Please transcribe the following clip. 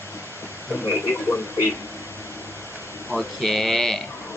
ตรงไหนที่ควรปิด โอเค